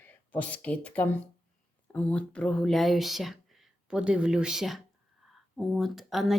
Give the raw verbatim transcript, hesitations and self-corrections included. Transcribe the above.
По скидкам. От, прогуляюся, подивлюся. От, а на